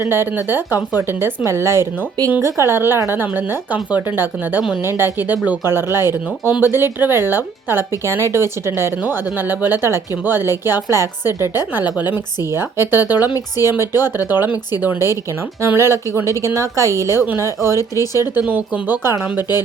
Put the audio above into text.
ഉണ്ടായിരുന്നത് കംഫർട്ടിന്റെ സ്മെല്ലായിരുന്നു. പിങ്ക് കളറിലാണ് നമ്മളിന്ന് കംഫർട്ട് ഉണ്ടാക്കുന്നത്. മുന്നേ ഉണ്ടാക്കിയത് ബ്ലൂ കളറിലായിരുന്നു. 9 ലിറ്റർ വെള്ളം തിളപ്പിക്കാനായിട്ട് വെച്ചിട്ടുണ്ടായിരുന്നു. അത് നല്ലപോലെ തിളയ്ക്കുമ്പോൾ അതിലേക്ക് ആ ഫ്ലാക്സ് ഇട്ടിട്ട് നല്ലപോലെ മിക്സ് ചെയ്യുക. എത്രത്തോളം മിക്സ് ചെയ്യാൻ പറ്റുമോ അത്രത്തോളം മിക്സ് ചെയ്തുകൊണ്ടേ ഇരിക്കണം. നമ്മൾ ഇളക്കിക്കൊണ്ടിരിക്കുന്ന ആ കയ്യിൽ ഇങ്ങനെ ഓരോത്തിരിശ എടുത്ത് നോക്കുമ്പോൾ കാണാൻ പറ്റും.